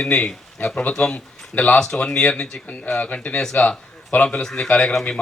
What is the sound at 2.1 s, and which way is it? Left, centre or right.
A man's voice, left.